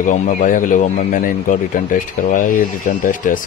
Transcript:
गाँव में भाई, अगले गाँव में मैंने इनका रिटर्न टेस्ट करवाया। ये रिटर्न टेस्ट।